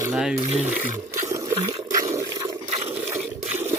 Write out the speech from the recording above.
Live milking.